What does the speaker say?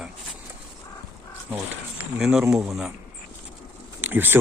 От, ненормована. І все.